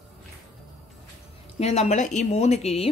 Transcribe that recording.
ഇങ്ങനെ നമ്മൾ ഈ 3 കിഴിയും